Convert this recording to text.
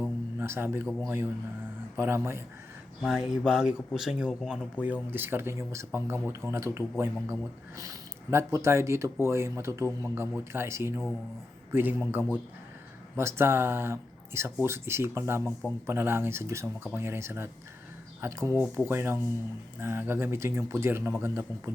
Nasabi ko po ngayon para maibahagi ko po sa inyo kung ano po yung diskarte nyo sa panggamot, kung natuto po kayo manggamot. Lahat po tayo dito po ay matutong manggamot, kahit sino pwedeng manggamot. Basta isa puso't isipan lamang po ang panalangin sa Diyos ang makapangyarihan sa lahat. At kumuha po kayo ng gagamitin yung poder na maganda pong poder.